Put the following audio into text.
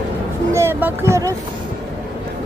Şimdi bakıyoruz.